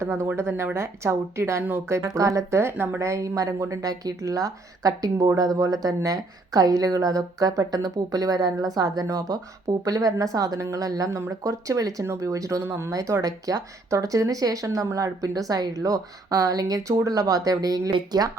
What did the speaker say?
അതുകൊണ്ട് തന്നെ അവിടെ ചവിട്ടിയിടാൻ നോക്കുക. കാലത്ത് നമ്മുടെ ഈ മരം കൊണ്ടുണ്ടാക്കിയിട്ടുള്ള കട്ടിംഗ് ബോർഡ്, അതുപോലെ തന്നെ കയ്യിലുകൾ, അതൊക്കെ പെട്ടെന്ന് പൂപ്പൽ വരാനുള്ള സാധനം. അപ്പോൾ പൂപ്പൽ വരുന്ന സാധനങ്ങളെല്ലാം നമ്മൾ കുറച്ച് വെളിച്ചെണ്ണ ഉപയോഗിച്ചിട്ടൊന്ന് നന്നായി തുടയ്ക്കുക. തുടച്ചതിന് ശേഷം നമ്മൾ അടുപ്പിന്റെ സൈഡിലോ അല്ലെങ്കിൽ ചൂടുള്ള ഭാഗത്ത് എവിടെയെങ്കിലും വെക്കുക.